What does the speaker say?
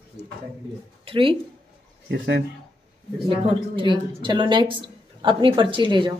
3। Yes ma'am. लिखो 3। चलो next, अपनी पर्ची ले जाओ।